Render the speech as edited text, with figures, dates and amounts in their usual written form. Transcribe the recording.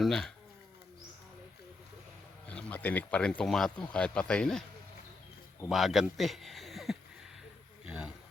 Na. Matinik pa rin itong mga to kahit patay na. Gumaganti. Yan.